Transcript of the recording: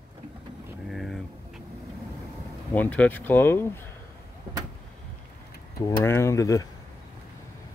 And one touch close. Go around to the